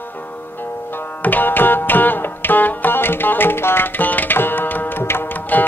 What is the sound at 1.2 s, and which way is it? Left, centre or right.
Music, left.